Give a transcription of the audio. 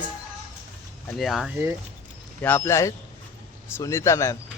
आणि आहे ह्या आपल्या आहेत सुनीता मॅम.